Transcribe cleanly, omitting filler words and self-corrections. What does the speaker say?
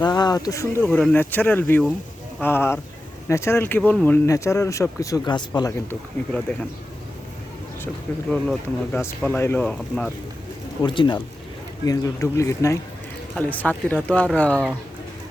এত সুন্দর করে ন্যাচারাল ভিউ। আর ন্যাচারাল কি বলবো, ন্যাচারাল সব কিছু গাছপালা কিন্তু এগুলো দেখেন, সব কিছু হলো তোমার গাছপালা এলো আপনার অরিজিনাল, কিন্তু ডুপ্লিকেট নাই। খালি ছাতিরা তো আর।